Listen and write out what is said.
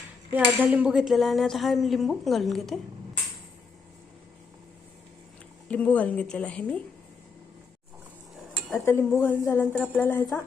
मी अर्धा लिंबू घेतलेला आहे आणि आता हा लिंबू घालून घेते. लिंबू घालून घेतलेला आहे मी. आता लिंबू घालून झाल्यानंतर आपल्याला ह्याचा